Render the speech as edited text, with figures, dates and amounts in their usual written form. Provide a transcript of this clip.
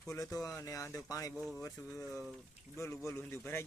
ફૂલ હતો અને આંધો પાણી બહુ વર્ષ ડોલું બોલું હંધું ભરાઈ.